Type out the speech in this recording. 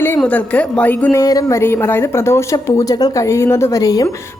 മുതൽക്ക് വൈകുന്നേരം വരെയും, അതായത് പ്രദോഷ പൂജകൾ കഴിയുന്നത് വരെയും.